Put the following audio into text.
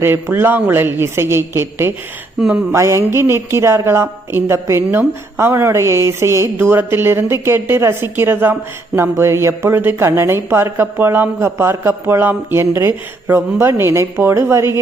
புல்லாங்குழல் இசையை கேட்டு மயங்கி நிற்கிறார்களாம். இந்த பெண்ணும் அவனுடைய இசையை தூரத்திலிருந்து கேட்டு ரசிக்கிறதாம். நம்ம எப்பொழுது கண்ணனை பார்க்க போலாம் பார்க்க போலாம் என்று ரொம்ப நினைப்போடு வருகிறார்.